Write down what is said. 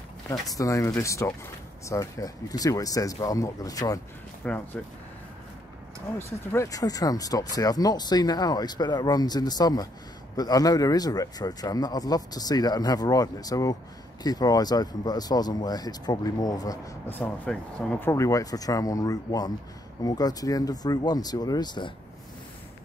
That's the name of this stop. So yeah, you can see what it says, but I'm not going to try and pronounce it. Oh, it says the retro tram stops here. I've not seen that out. I expect that runs in the summer. But I know there is a retro tram. I'd love to see that and have a ride in it. So we'll keep our eyes open. But as far as I'm aware, it's probably more of a summer thing. So I'm going to probably wait for a tram on Route 1, and we'll go to the end of Route 1, see what there is there.